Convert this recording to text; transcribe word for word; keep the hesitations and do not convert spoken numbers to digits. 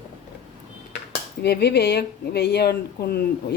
ఇవేవి వేయ వేయకు.